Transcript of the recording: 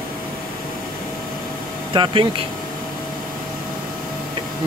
Tapping.